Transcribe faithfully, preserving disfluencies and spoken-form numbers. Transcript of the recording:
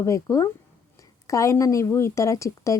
ಬೇಕು. ಕಾಯಿನ ನೀವು ಈ ಥರ ಚಿಕ್ಕದಾಗಿ.